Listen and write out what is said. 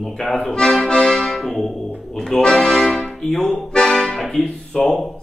No caso, o Dó e o aqui Sol.